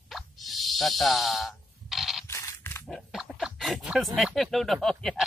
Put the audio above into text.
တာတာ။ ဆိုင်လို့တော့ဗျာ။